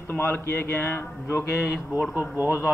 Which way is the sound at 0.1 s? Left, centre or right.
Left.